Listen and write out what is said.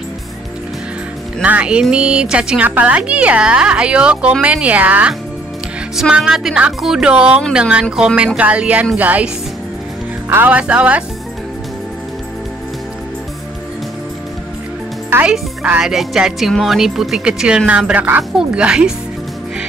Nah, ini cacing apa lagi ya? Ayo komen ya. Semangatin aku dong dengan komen kalian guys. Awas, awas. Guys, ada cacing moni putih kecil nabrak aku guys.